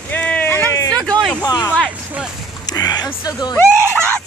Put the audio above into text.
And I'm still going. See, watch, look. I'm still going.